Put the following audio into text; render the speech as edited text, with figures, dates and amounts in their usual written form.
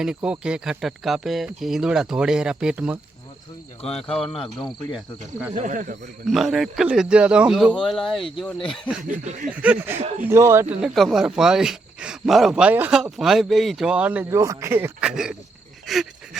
એની કો કેક હટટ કાપે કે ઈંદોડા ધોડે હેરા પેટમાં. કઈ ખાવા ના, ઘઉં પડ્યા તો તાર કાંસા વાટકા ભરી ભરીને. મારે કલેજા રામ જો. જો ને. જો એટલે કે મારો ભાઈ, આ ભાઈ બે જો આને જો કેક.